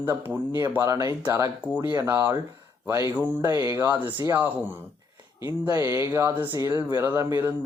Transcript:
புண்ணிய பலனை தரக்கூடிய நாள் வைகுண்ட ஏகாதசி ஆகும். இந்த ஏகாதசியில் விரதமிருந்து.